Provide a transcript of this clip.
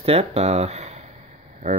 Step, I